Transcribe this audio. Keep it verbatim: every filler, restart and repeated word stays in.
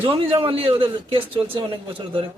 জমি জমা নিয়ে ওদের কেস চলছে অনেক বছর ধরে।